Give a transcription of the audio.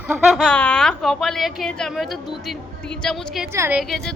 কপাল এ খেয়েছে, আমি হয়তো 2-3 চামচ খেয়েছি, আর এ খেয়েছে।